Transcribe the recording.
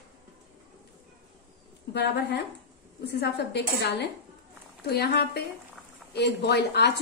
बराबर है, उस हिसाब से आप देख के डालें। तो यहाँ पे एक बॉईल आ